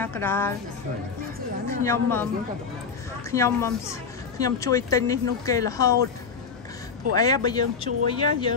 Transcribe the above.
កដាលខ្ញុំជួយទិញនេះនោះគេរហូតព្រោះអីបើយើងជួយយើង។